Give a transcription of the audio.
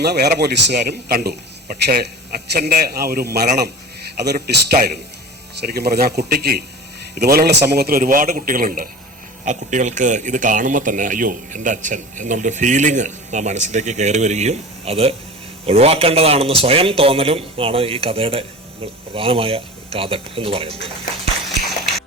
വേറെ പോലീസുകാരും കണ്ടു. പക്ഷേ അച്ഛന്റെ ആ ഒരു മരണം അതൊരു ട്വിസ്റ്റായിരുന്നു. ശരിക്കും പറഞ്ഞാൽ ആ കുട്ടിക്ക്, ഇതുപോലുള്ള സമൂഹത്തിൽ ഒരുപാട് കുട്ടികളുണ്ട്, ആ കുട്ടികൾക്ക് ഇത് കാണുമ്പോൾ തന്നെ അയ്യോ എന്റെ അച്ഛൻ എന്നുള്ളൊരു ഫീലിംഗ് ആ മനസ്സിലേക്ക് കയറി വരികയും അത് ഒഴിവാക്കേണ്ടതാണെന്ന് സ്വയം തോന്നലും ആണ് ഈ കഥയുടെ പ്രധാനമായ കാതൽ എന്ന് പറയുന്നത്.